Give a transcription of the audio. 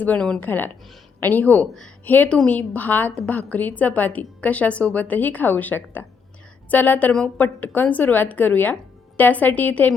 बनवून खाणार. आणि हो, हे तुम्ही भात, भाकरी, चपाती कशासोबतही खाऊ शकता. चला तर मग पटकन सुरुवात करूया. त्यासाठी इथे